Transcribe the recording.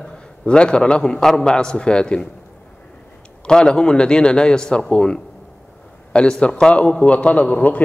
ذكر لهم أربع صفات. قال: هم الذين لا يسترقون. الاسترقاء هو طلب الرقية.